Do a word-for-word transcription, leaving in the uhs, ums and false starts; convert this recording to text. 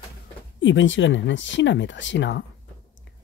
이번 시간에는 신화입니다. 신화.